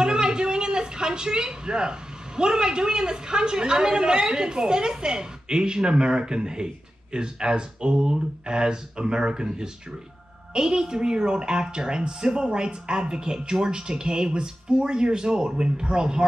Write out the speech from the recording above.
What am I doing in this country? Yeah. What am I doing in this country? I'm an American citizen. Asian American hate is as old as American history. 83-year-old actor and civil rights advocate George Takei was 4 years old when Pearl Harbor.